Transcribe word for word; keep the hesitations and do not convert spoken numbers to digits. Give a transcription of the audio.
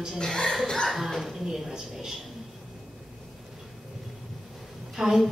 Um, Indian Reservation. Hi.